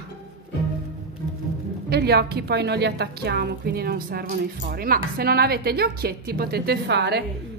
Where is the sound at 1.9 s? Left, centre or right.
Right.